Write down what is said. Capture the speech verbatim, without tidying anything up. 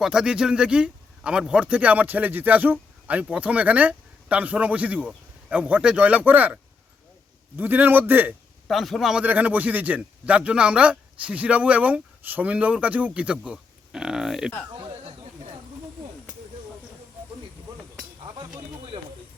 কথা দিয়েছিলেন যে কি আমার ভোট থেকে আমার ছেলে জিতে আসুক, আমি প্রথম এখানে ট্রান্সফর্মার বসিয়ে দিব এবং ভোটে জয়লাভ করার দুদিনের মধ্যে ট্রান্সফর্মার আমাদের এখানে বসিয়ে দিয়েছেন, যার জন্য আমরা শিশিরবাবু এবং শমীন্দ্রবাবুর কাছে খুব কৃতজ্ঞ। আহ,